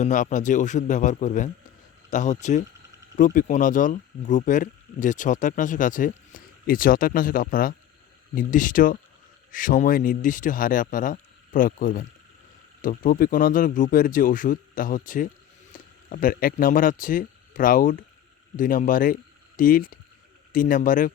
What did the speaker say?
জন্য আপনার যে ওষুধ ব্যবহার করবেন তা হচ্ছে প্রোপিকোনাজল গ্রুপের যে ছত্রাকনাশক আছে, এই ছত্রাকনাশক আপনারা নির্দিষ্ট সময়ে নির্দিষ্ট হারে আপনারা প্রয়োগ করবেন। তো প্রোপিকোনাজল গ্রুপের যে ওষুধ তা হচ্ছে আপনার ১ নাম্বার হচ্ছে প্রাউড, ২ নম্বরে টিল্ট, ৩ নম্বরে।